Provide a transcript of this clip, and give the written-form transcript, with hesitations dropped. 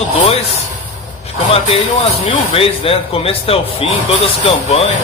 2, acho que eu matei ele umas 1000 vezes, né? Do começo até o fim, todas as campanhas.